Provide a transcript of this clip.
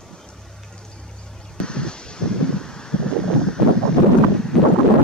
(no speech)